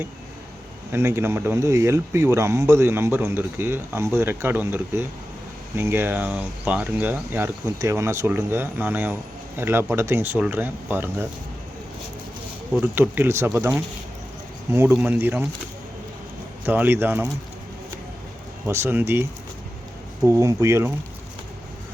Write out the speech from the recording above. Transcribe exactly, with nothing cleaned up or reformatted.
இன்றைக்கி நம்மகிட்ட வந்து எல்பி ஒரு ஐம்பது நம்பர் வந்திருக்கு, ஐம்பது ரெக்கார்டு வந்திருக்கு. நீங்கள் பாருங்கள், யாருக்கும் தேவைன்னா சொல்லுங்கள். நான் எல்லா படத்தையும் சொல்கிறேன், பாருங்கள். ஒரு தொட்டில் சபதம், மூடு மந்திரம், தாலிதானம், வசந்தி, பூவும் புயலும்.